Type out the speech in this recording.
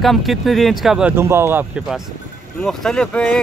कम कितनी रेंज का दुम्बा होगा आपके पास? मुख्तलिफ।